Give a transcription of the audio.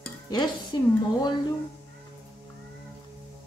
Esse molho.